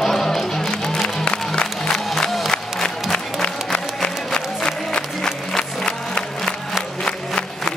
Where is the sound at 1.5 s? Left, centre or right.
Centre.